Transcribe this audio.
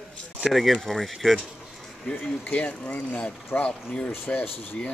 That again for me if you could. You can't run that prop near as fast as the